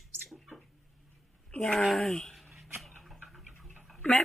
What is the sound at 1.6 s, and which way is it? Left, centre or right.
Speech, centre.